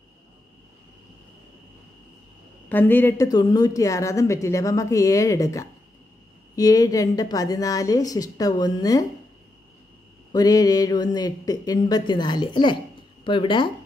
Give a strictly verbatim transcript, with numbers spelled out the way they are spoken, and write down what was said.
പന്തിരെട്ട് തൊണ്ണൂറ്റി ആറ്, അതും പറ്റില്ല. അപ്പം നമുക്ക് ഏഴെടുക്കാം. ഏഴ് രണ്ട് പതിനാല്, ശിഷ്ടം ഒന്ന്, ഒരു ഏഴ് ഏഴ് ഒന്ന് എട്ട്, എൺപത്തി നാല് അല്ലേ? അപ്പോൾ ഇവിടെ.